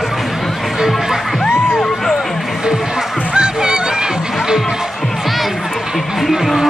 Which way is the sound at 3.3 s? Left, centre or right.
Right.